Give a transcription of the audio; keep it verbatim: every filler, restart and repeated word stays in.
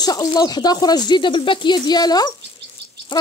شاء الله وحده أخرى جديدة بالباكيه ديالها.